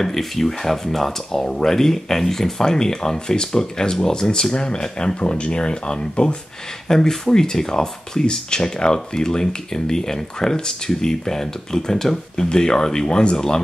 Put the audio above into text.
If you have not already, and you can find me on Facebook as well as Instagram at MProEngineering on both. And before you take off, please check out the link in the end credits to the band Blue Pinto. They are the ones that allow me